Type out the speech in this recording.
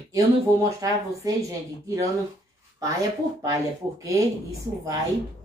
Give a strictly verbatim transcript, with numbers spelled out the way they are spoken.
Eu não vou mostrar a vocês, gente, tirando palha por palha, porque isso vai.